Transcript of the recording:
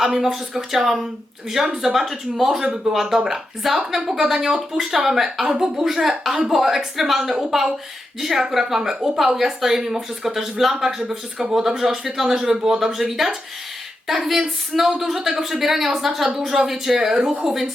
A mimo wszystko chciałam wziąć, zobaczyć, może by była dobra. Za oknem pogoda nie odpuszcza, mamy albo burzę, albo ekstremalny upał. Dzisiaj akurat mamy upał, ja stoję mimo wszystko też w lampach, żeby wszystko było dobrze oświetlone, żeby było dobrze widać. Tak więc no dużo tego przebierania oznacza dużo, wiecie, ruchu, więc